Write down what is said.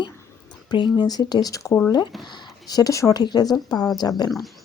Pregnancy test করলে সেটা সঠিক রেজাল্ট পাওয়া যাবে না।